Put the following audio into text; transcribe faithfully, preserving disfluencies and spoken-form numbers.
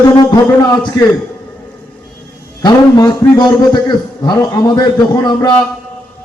ঘটনা আজকে, কারণ মাতৃগর্ভ থেকে ধরো আমাদের যখন আমরা।